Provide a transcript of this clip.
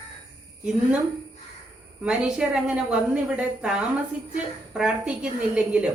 ഇന്നും മനുഷ്യരങ്ങനെ വന്നിവിടെ താമസിച്ച് പ്രാർത്ഥിക്കുന്നില്ലെങ്കിലും.